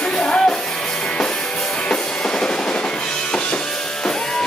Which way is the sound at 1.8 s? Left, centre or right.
Left.